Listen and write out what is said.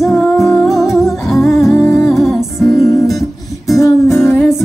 All I see. Come and rest.